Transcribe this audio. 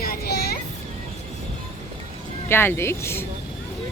Geldik.